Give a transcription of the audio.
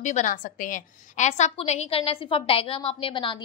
भी बना सकते हैं। ऐसा आपको नहीं करना है, सिर्फ आप डायग्राम आपने बना दिया।